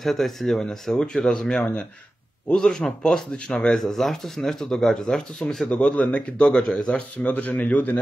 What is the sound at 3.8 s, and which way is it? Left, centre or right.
Speech, centre.